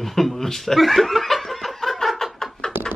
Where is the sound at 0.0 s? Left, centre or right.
Centre.